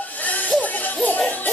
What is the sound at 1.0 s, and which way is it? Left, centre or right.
Music, left.